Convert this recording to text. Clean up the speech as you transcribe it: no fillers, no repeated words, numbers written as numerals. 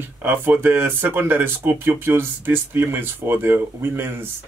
For the secondary school pupils, this theme is for the women's.